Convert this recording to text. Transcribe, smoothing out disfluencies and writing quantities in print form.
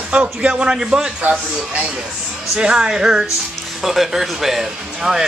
Oh, you got one on your butt? Property of Angus. Say hi, it hurts. Oh, it hurts bad. Oh, yeah.